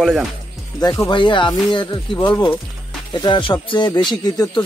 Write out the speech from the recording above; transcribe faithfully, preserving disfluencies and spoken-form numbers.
বলে যান। দেখো ভাইয়া, আমি এটা কি বলবো, এটা সবচেয়ে বেশি কৃতিত্ব।